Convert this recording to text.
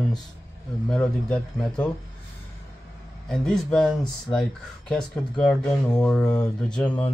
Melodic death metal. And these bands like Casket Garden or the German